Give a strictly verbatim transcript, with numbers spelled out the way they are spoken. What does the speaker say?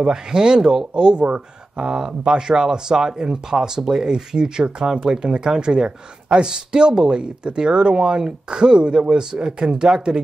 Of a handle over uh, Bashar al-Assad and possibly a future conflict in the country there. I still believe that the Erdogan coup that was uh, conducted